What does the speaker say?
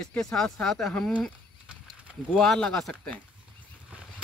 इसके साथ साथ हम गुआर लगा सकते हैं।